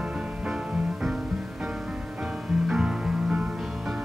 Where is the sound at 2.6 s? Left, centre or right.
Centre.